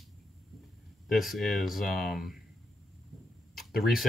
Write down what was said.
This is the reset.